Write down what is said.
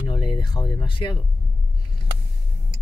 No le he dejado demasiado.